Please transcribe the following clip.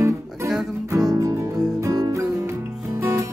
I got them cold weather blues.